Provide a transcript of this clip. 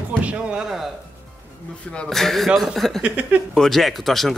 Colchão lá no final da parede. Ô, Jack, eu tô achando que